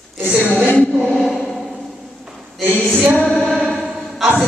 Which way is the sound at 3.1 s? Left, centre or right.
Centre.